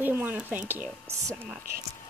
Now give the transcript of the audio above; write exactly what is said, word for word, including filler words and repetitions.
We want to thank you so much.